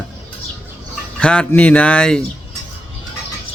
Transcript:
খাটনি নাই।